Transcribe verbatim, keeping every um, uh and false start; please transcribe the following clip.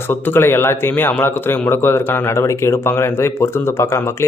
சொத்துக்களை எல்லாத்தையுமே அமலாக்கத்துறை முடக்குவதற்கான நடவடிக்கை எடுப்பாங்களா என்பதை பொறுத்திருந்து பார்க்கலாம் மக்களே.